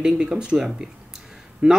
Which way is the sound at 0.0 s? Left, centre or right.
Centre.